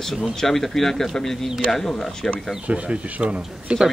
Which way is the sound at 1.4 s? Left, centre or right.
Centre.